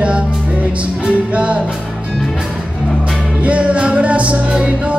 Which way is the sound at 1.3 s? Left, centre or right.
Right.